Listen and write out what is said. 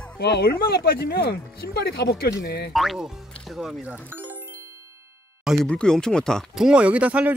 와, 얼마나 빠지면 신발이 다 벗겨지네. 아이고, 죄송합니다. 아, 이게 물고기 엄청 많다. 붕어 여기다 살려.